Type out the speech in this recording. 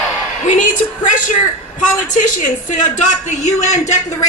We need to pressure politicians to adopt the UN Declaration.